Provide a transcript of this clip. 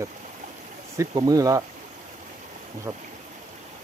10 กว่ามื้อละ นะครับ